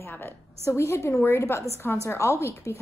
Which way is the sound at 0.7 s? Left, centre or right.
Left.